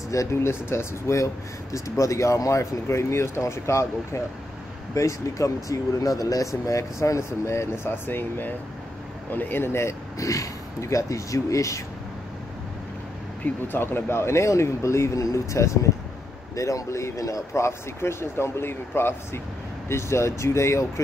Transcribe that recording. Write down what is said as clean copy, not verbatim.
That do listen to us as well. This is the brother Yahmir from the Great Millstone Chicago camp. Basically coming to you with another lesson, man, concerning some madness I seen, man, on the internet. You got these Jewish people talking about, and they don't even believe in the New Testament. They don't believe in prophecy. Christians don't believe in prophecy. This Judeo-Christian.